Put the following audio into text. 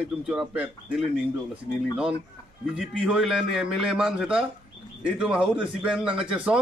Itum chorapet neli ning do, lasi neli non BJP hoi le ne MLA man seta itum ahut isi pen nangkachesong.